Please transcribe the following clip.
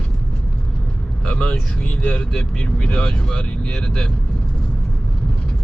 Hemen şu ileride bir viraj var ileride.